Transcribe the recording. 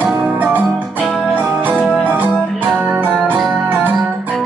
(no speech)